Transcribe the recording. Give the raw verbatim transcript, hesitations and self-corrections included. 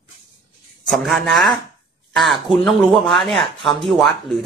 สำคัญนะ อ่าคุณต้องรู้ว่าพระเนี่ยทำที่วัดหรือ